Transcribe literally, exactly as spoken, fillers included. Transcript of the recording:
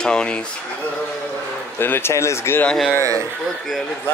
Tony's. The little chain looks good on here, right? Fuck yeah, it looks.